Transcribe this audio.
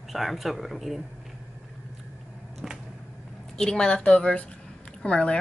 Sorry, I'm so rude. I'm eating. Eating my leftovers from earlier.